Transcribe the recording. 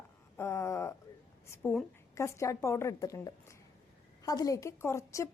Spoon custard powder എടുത്തിട്ടുണ്ട്. അതിലേക്ക് കുറച്ച്